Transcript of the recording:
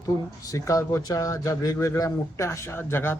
शिकागोच्या ज्या वेगवेगळ्या मोठ्या अशा जगात.